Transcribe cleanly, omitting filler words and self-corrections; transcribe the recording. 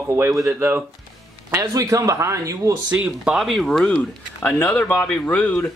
Away with it, though. As we come behind, you will see Bobby Roode. Another Bobby Roode.